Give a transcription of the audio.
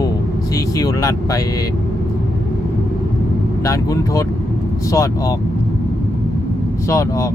สีคิ้วลัดไป ด่านขุนทด ซอดออก